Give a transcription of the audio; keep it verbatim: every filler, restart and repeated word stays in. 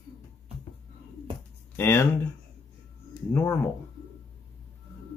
And normal.